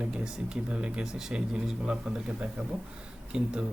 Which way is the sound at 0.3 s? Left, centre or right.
Centre.